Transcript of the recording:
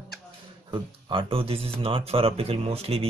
So auto, this is not for optical, mostly we